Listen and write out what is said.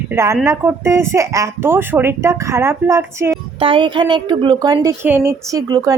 রান্না করতে এসে এত শরীরটা খারাপ লাগছে, তাই এখানে একটু গ্লুকন-ডি খেয়ে নিচ্ছি। গ্লুকন।